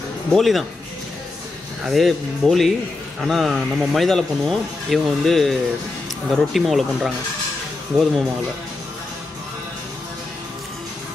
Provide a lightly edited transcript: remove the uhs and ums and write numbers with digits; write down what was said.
போலி தான், அதே போலி. ஆனால் நம்ம மைதாவில் பண்ணுவோம், இவங்க வந்து இந்த ரொட்டி மாவில் பண்ணுறாங்க, கோதுமை மாவில்.